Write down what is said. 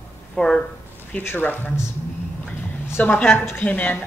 for future reference. So my package came in.